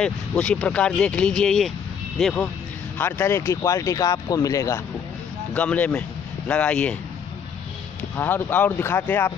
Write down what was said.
उसी प्रकार देख लीजिए, ये देखो हर तरह की क्वालिटी का आपको मिलेगा, गमले में लगाइए। और दिखाते हैं आप।